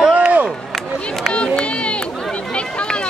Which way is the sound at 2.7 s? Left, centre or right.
Centre.